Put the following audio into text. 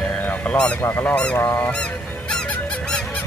กระรอกดีกว่ากระรอกดีกว่า